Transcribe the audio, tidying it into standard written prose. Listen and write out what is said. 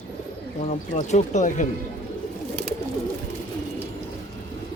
এবং আপনারা চোখটা দেখেন।